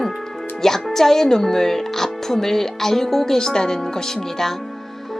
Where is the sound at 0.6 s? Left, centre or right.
Centre.